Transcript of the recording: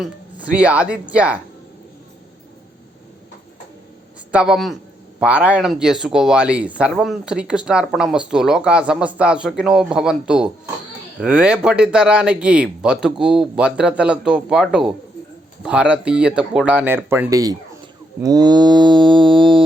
శ్రీ ఆదిత్య స్తవం పారాయణం చేసుకోవాలి. సర్వం శ్రీకృష్ణార్పణమస్తు. లోకా సమస్త సుఖినో భవంతు. రేపటి తరానికి బతుకు భద్రతలతో పాటు భారతీయత కూడా నేర్పండి.